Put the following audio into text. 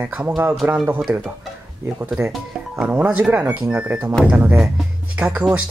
鴨川グランドホテルということで、同じぐらいの金額で泊まれたので、比較をして。